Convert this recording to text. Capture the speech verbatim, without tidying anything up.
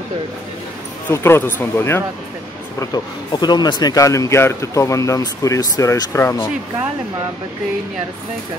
Filtruotas vanduo, ne? Filtruotas, taip. Supratau. O kodėl mes negalim gerti to vandens, kuris yra iš krano? Šiaip galima, bet tai nėra sveika.